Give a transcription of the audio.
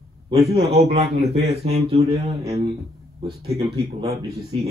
Was you in Oblock when the feds came through there and was picking people up? Did you see